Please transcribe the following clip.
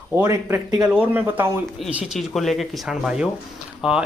और एक प्रैक्टिकल और मैं बताऊं इसी चीज़ को लेके किसान भाइयों,